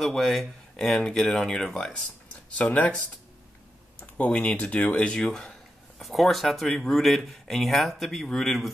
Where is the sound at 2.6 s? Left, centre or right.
Left.